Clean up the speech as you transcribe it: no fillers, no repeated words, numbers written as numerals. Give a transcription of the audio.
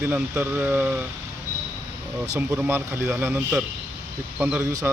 नंतर संपूर्ण माल खाली झाल्यानंतर एक 15 दिवसा.